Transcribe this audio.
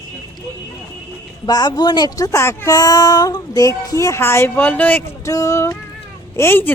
বাবুন একটু তাকাও দেখি, হাই বলো একটু। এই যে।